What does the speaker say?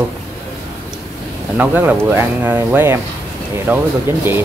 Nó rất là vừa ăn với em. Thì đối với cô chú anh chị.